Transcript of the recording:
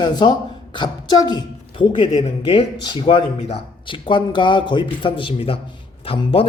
면서 갑자기 보게 되는 게 직관입니다. 직관과 거의 비슷한 뜻입니다. 단번에.